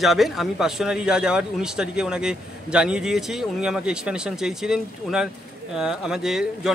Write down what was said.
যাবেন। আমি পার্সোনালি যা যাওয়ার 19 তারিখে ওনাকে জানিয়ে দিয়েছি। উনি আমাকে এক্সপ্লেনেশন চেয়েছিলেন। ওনার আমাদের।